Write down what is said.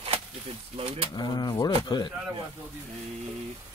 If it's loaded. Where do I put it?